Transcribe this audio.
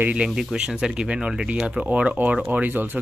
Very lengthy questions are given already. You have to or is also.